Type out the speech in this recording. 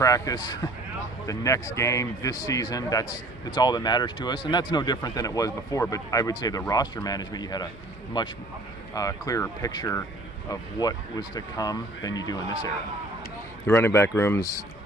Practice, the next game this season, that's all that matters to us, and that's no different than it was before. But I would say the roster management, you had a much clearer picture of what was to come than you do in this era. The running back room's